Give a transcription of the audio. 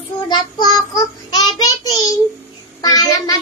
Sulat po ako everything para.